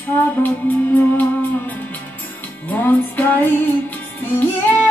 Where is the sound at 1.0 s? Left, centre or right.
Left.